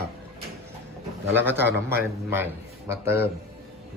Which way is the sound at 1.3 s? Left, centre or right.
Centre.